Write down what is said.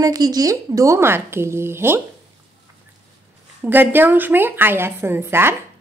कीजिए 2 मार्क के लिए है। गद्यांश में आया संसार।